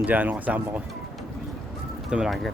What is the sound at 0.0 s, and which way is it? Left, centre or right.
Speech, right.